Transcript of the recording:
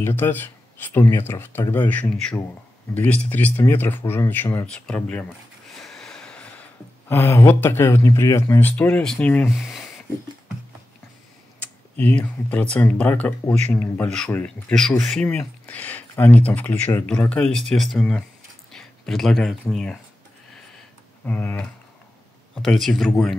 Летать 100 метров, тогда еще ничего. 200-300 метров уже начинаются проблемы. Вот такая вот неприятная история с ними. И процент брака очень большой. Пишу в ФИМе, они там включают дурака, естественно. Предлагают мне отойти в другое